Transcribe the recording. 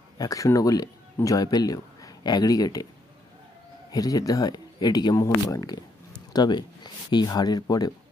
1-0 গোলে জয় পেলেও অ্যাগ্রিগেটে হেরে যেতে হয় এটিকে মোহনবাগানকে। তবে এই হারের পরেও।